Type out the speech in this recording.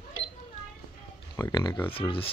We're gonna go through the